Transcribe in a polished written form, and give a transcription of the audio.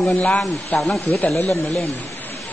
เงินล้านจากหนังสือแต่ละเล่มละเล่ม